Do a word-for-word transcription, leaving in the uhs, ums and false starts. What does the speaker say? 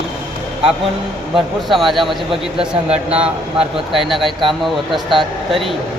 आपण भरपूर समाजामध्ये बघितलं, संघटनामार्फत काही ना काही कामं होत असतात, तरी.